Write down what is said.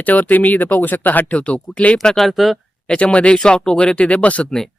याच्यावरती मी इथं बघू शकता हात ठेवतो, कुठल्याही प्रकारचं याच्यामध्ये शॉर्ट वगैरे तिथे बसत नाही.